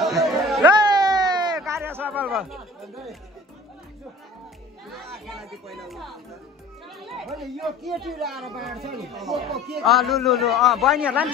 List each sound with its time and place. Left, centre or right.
0.0 s chatter: centre
0.7 s a sound: centre
4.9 s speech: centre